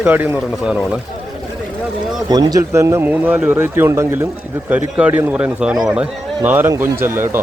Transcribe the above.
കരിക്കാടി എന്ന് പറയുന്ന സാധനമാണ്. കൊഞ്ചിൽ തന്നെ 3-4 വെറൈറ്റി ഉണ്ടെങ്കിലും ഇത് കരിക്കാടി എന്ന് പറയുന്ന സാധനമാണ്. നാരൻ കൊഞ്ചല്ല കേട്ടോ.